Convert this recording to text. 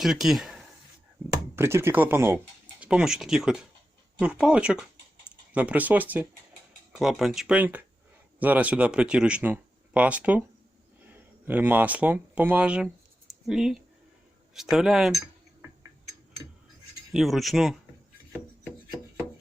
Тільки притірки клапанов. З помощью таких от двох паличок на присосці. Клапан чпеньк. Зараз сюди притірочну пасту, маслом помажемо і вставляємо і вручну.